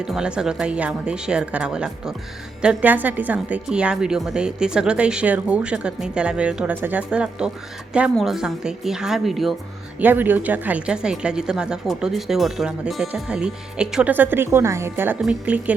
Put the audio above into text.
तुम्हाला सगळं काही यामध्ये शेअर करावं लागतं. तर त्यासाठी सांगते की या व्हिडिओमध्ये ते सगळं काही शेअर होऊ शकत नाही, त्याला वेळ थोडासा जास्त लागतो. त्यामुळं सांगते की या व्हिडिओच्या खालच्या साईडला जिथं माझा फोटो दिसतोय वर्तुळामध्ये, त्याच्या खाली एक छोटासा त्रिकोण आहे, त्याला तुम्ही क्लिक केलं.